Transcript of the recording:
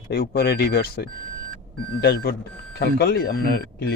এই উপরে reverse dashboard খেয়াল করলেই আপনার।